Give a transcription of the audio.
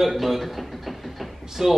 But still.